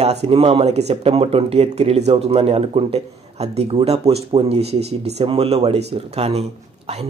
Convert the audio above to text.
ఆ సినిమా మనకి September 28కి release అవుతుందని అనుకుంటే అది కూడా పోస్ట్ పోన్ చేసేసి డిసెంబర్లో పడేసారు. కానీ అయినా